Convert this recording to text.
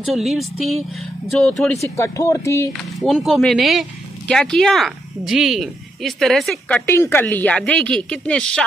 जो लीव्स थी जो थोड़ी सी कठोर थी उनको मैंने क्या किया जी, इस तरह से कटिंग कर लिया। देखिए कितने।